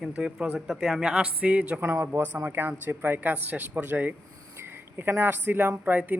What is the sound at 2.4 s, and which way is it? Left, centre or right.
Speech, right.